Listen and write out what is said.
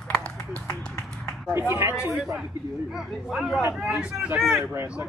If you had to, you probably could do it. Secondary brand.